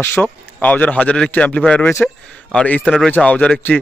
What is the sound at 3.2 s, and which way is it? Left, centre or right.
Speech, centre.